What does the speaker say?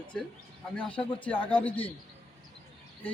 আমি আশা করছি আগামী দিন।